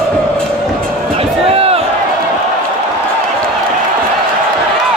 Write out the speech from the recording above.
나이스!